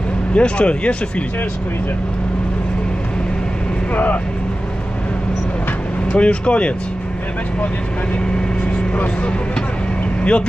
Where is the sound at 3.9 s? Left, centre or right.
Left.